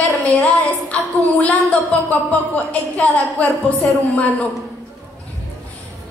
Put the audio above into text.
Enfermedades acumulando poco a poco en cada cuerpo ser humano.